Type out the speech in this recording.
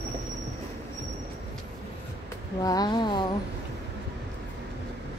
Wow.